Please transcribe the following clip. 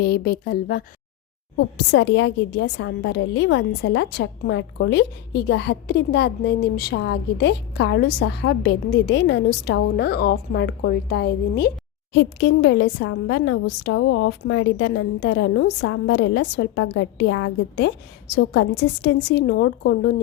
ಬೇಯಬೇಕಲ್ವ. ಉಪ್ಪು ಸರಿಯಾಗಿದೆಯಾ ಸಾಂಬಾರಲ್ಲಿ ಒಂದ್ಸಲ ಚೆಕ್ ಮಾಡ್ಕೊಳ್ಳಿ. ಈಗ 10ರಿಂದ 15 ನಿಮಿಷ ಆಗಿದೆ, ಕಾಳು ಸಹ ಬೆಂದಿದೆ. ನಾನು ಸ್ಟವ್ನ ಆಫ್ ಮಾಡ್ಕೊಳ್ತಾ ಇದ್ದೀನಿ. ಹಿತ್ಕಿನ ಬೇಳೆ ಸಾಂಬಾರು ನಾವು ಸ್ಟವ್ ಆಫ್ ಮಾಡಿದ ನಂತರನೂ ಸಾಂಬಾರೆಲ್ಲ ಸ್ವಲ್ಪ ಗಟ್ಟಿ ಆಗುತ್ತೆ. ಸೊ ಕನ್ಸಿಸ್ಟೆನ್ಸಿ ನೋಡಿಕೊಂಡು.